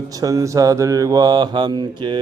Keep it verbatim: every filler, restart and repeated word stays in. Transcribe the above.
천사들과 함께.